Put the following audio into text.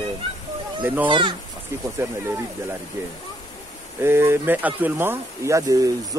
Les normes en ce qui concerne les rives de la rivière. Mais actuellement, il y a des